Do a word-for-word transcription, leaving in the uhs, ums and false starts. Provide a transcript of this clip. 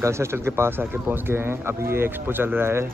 Girls hostel के पास आके पहुंच गए हैं। अभी ये एक्सपो चल रहा है।